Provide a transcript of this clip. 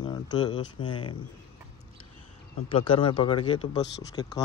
उसमें प्लकर में पकड़ के, तो बस उसके कान।